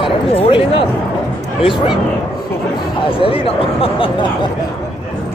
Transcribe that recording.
You're holding up. It's free. سالينا.